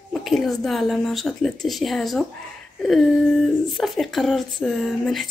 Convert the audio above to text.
ما كاين لا صداع لا نشاط لا حتى شي حاجة. صافي قررت ما.